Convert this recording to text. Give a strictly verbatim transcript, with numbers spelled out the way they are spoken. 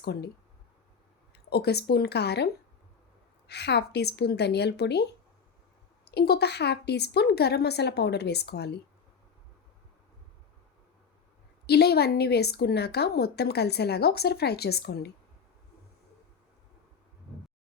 వేసుకోండి. ఒక స్పూన్ కారం, half tea spoon ధనియాల పొడి, ఇంకొక half tea spoon garam masala powder వేసుకోవాలి. ఇలా ఇవన్నీ వేసుకున్నాక మొత్తం కలిసేలాగా ఒకసారి ఫ్రై చేసుకోండి.